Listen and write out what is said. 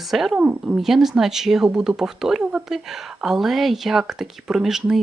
Серум, я не знаю, чи я його буду повторювати, але як такий проміжний.